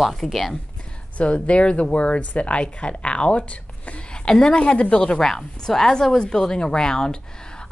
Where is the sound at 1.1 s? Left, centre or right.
Left.